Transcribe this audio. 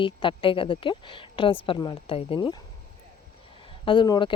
ಈಗ ತಟ್ಟೆಗೆ ಅದಕ್ಕೆ ಟ್ರಾನ್ಸ್ಫರ್ ಮಾಡ್ತಾಯಿದ್ದೀನಿ. ಅದು ನೋಡೋಕ್ಕೆ.